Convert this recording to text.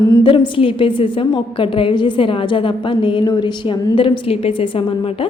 అందరం స్లీప్ వేసేసాం. ఒక్క డ్రైవ్ చేసే రాజా తప్ప నేను, రిషి అందరం స్లీప్ వేసేసాం అనమాట.